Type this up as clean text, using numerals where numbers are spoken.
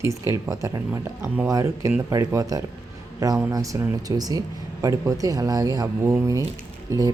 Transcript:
తీసుకెళ్ళిపోతారనమాట. అమ్మవారు కింద పడిపోతారు రావణాసురుని చూసి పడిపోతే అలాగే ఆ భూమిని.